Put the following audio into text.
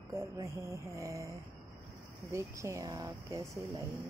कर रहे हैं। देखें आप कैसे लाइन।